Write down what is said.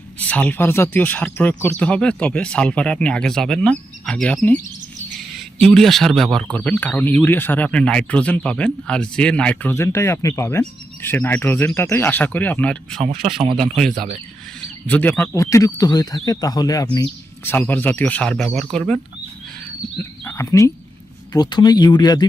Sulphur জাতীয় সার প্রয়োগ করতে হবে। তবে সালফারে আপনি আগে যাবেন না, আগে আপনি ইউরিয়া সার ব্যবহার করবেন, কারণ ইউরিয়া সারে আপনি নাইট্রোজেন পাবেন, আর যে নাইট্রোজেনটাই আপনি পাবেন সে নাইট্রোজেনটাতেই আশা করি আপনার সমস্যার সমাধান হয়ে যাবে। যদি আপনার অতিরিক্ত হয়ে থাকে তাহলে আপনি সালফার জাতীয় সার ব্যবহার করবেন। আপনি প্রথমে ইউরিয়া দিবেন।